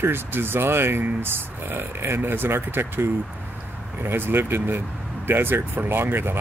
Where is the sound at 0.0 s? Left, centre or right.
Right.